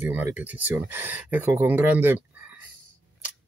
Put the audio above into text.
Una ripetizione. Ecco, con grande